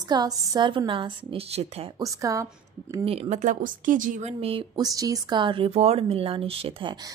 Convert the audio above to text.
उसका सर्वनाश निश्चित है, उसका मतलब उसके जीवन में उस चीज़ का रिवॉर्ड मिलना निश्चित है।